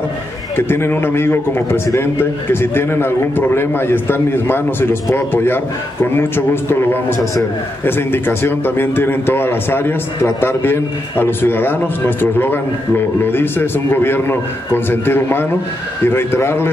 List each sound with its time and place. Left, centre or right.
0.6 s a man's voice: left